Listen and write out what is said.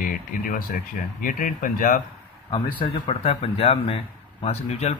In reverse direction. ये train Punjab, Amritsar जो पड़ता है पंजाब में, वहाँ से न्यू।